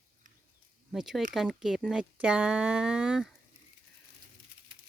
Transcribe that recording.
มาช่วยกันเก็บนะจ๊ะ